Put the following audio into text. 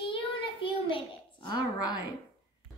See you in a few minutes. All right.